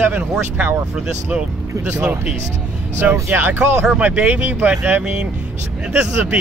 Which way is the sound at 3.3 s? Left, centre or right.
Right.